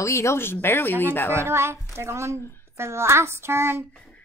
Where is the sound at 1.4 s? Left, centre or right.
Right.